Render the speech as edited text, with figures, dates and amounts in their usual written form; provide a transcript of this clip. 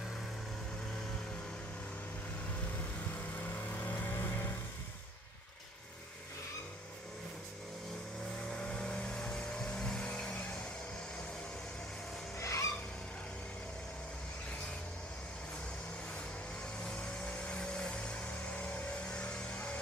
(no speech)